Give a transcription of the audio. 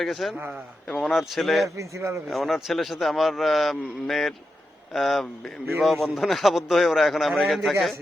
গেছেন। এবং ওনার ছেলের সাথে আমার মেয়ের বিবাহ বন্ধনে আবদ্ধ হয়ে ওরা এখন আমেরিকায় থাকে।